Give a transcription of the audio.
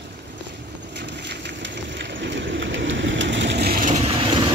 (no speech)